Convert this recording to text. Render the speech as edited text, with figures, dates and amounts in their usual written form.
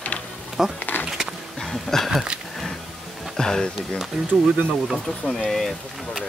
어? 아, 네, 지금 이건 좀 오래됐나 보다. 한쪽 손에 사슴벌레.